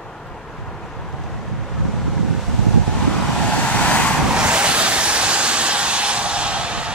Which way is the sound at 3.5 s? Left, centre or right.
Left.